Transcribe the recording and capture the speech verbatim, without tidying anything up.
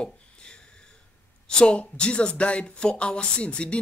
So Jesus died for our sins. He didn't